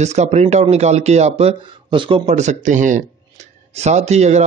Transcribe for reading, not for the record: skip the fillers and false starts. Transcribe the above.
जिसका print out निकाल के आप उसको पढ़ सकते हैं। साथ ही अगर